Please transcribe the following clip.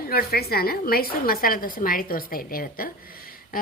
ನೋಡಿ ಫ್ರೆಂಡ್ಸ್, ನಾನು ಮೈಸೂರು ಮಸಾಲೆ ದೋಸೆ ಮಾಡಿ ತೋರಿಸ್ತಾ ಇದ್ದೆ ಇವತ್ತು.